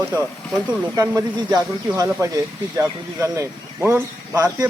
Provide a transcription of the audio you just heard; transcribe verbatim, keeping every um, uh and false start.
होतं, परंतु लोकांमध्ये जी जागृती व्हायला पाहिजे ती जागृती झाली नाही. म्हणून भारतीय.